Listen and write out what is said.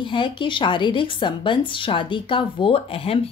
है कि शारीरिक संबंध शादी का वो अहम।